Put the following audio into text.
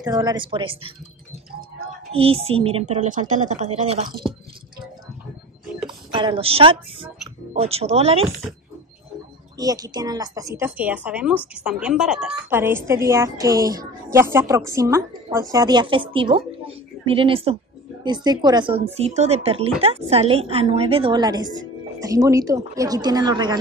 Dólares por esta. Y sí, miren, pero le falta la tapadera de abajo. Para los shots, $8. Y aquí tienen las tacitas que ya sabemos que están bien baratas. Para este día que ya se aproxima, o sea, día festivo. Miren esto. Este corazoncito de perlitas sale a $9. Está bien bonito. Y aquí tienen los regalitos.